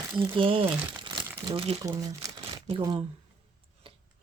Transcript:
이게 여기 보면 이건.